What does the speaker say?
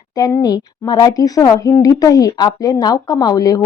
त्यांनी मराठीसह हिंदीतही आपले नाव कमावले.